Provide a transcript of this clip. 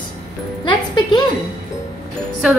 Let's begin! So